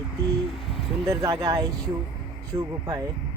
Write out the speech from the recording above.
ती सुंदर जागा आहे, शिवगुंफा आहे.